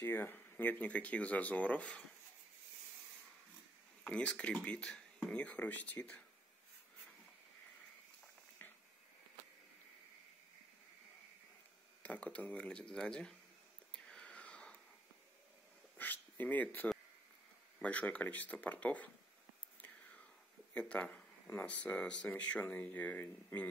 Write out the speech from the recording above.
Нет никаких зазоров, не скрипит, не хрустит. Так вот он выглядит сзади. Имеет большое количество портов. Это у нас совмещенный мини.